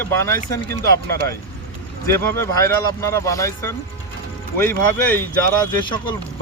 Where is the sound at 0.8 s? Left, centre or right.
Right.